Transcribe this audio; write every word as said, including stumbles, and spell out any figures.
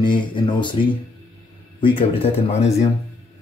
إن أو ثلاثة وكبريتات المغنيسيوم.